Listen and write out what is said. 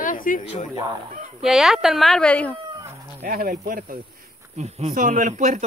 Ah, sí. Y allá está el mar, ve, dijo. Allá se ve el puerto. Solo el puerto.